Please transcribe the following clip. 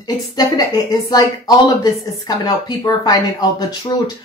It's definitely, it's like all of this is coming out. People are finding out the truth.